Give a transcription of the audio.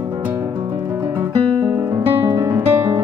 (no speech)